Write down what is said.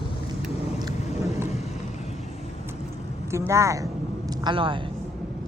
กินได้ อร่อย